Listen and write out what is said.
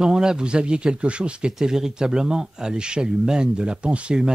Moment-là, vous aviez quelque chose qui était véritablement à l'échelle humaine, de la pensée humaine.